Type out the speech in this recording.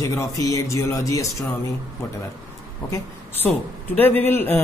Geography, geology, astronomy, whatever. Okay, so today we will